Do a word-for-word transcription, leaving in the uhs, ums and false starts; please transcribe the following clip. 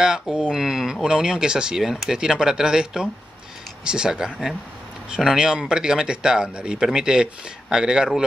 Un, una unión que es así, ¿ven? Ustedes tiran para atrás de esto y se saca, ¿eh? Es una unión prácticamente estándar y permite agregar rulos.